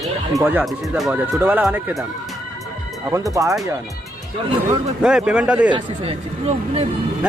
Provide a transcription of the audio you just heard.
গজা, this is the গজা। ছোটোবেলায় অনেক খেতাম, এখন তো পাওয়াই যায় না। এই পেমেন্টটা দিয়ে।